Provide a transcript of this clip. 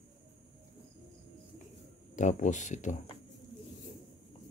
Tapos ito.